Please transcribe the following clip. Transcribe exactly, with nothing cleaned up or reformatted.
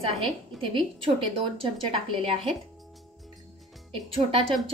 आहे. इथे मी छोटे दोन चमचे टाकलेले आहेत. एक छोटा चमचा.